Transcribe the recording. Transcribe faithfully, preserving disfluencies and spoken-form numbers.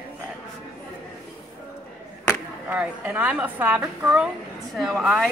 But. All right, and I'm a fabric girl, so I